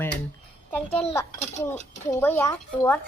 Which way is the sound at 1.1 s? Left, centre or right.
Centre.